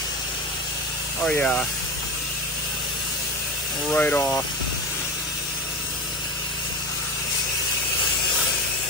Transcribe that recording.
Oh yeah, right off.